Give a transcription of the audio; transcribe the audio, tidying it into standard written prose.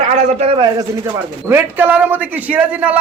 8,000 টাকা ভাইয়ের কাছে নিতে পারবেন। রেড কালারের মধ্যে কি সিরাজি না?